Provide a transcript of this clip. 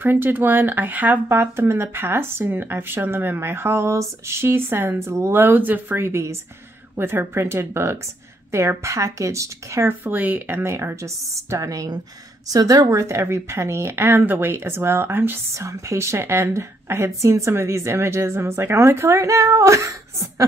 Printed one. I have bought them in the past and I've shown them in my hauls. She sends loads of freebies with her printed books. They are packaged carefully and they are just stunning. So they're worth every penny and the wait as well. I'm just so impatient, and I had seen some of these images and was like, I want to color it now. So